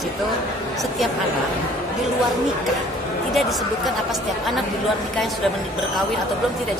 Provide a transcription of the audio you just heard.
Itu setiap anak di luar nikah, tidak disebutkan apa setiap anak di luar nikah yang sudah berkawin atau belum, tidak.